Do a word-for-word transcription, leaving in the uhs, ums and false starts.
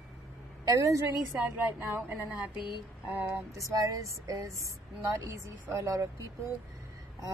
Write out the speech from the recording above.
Everyone's really sad right now and unhappy. Um, this virus is not easy for a lot of people.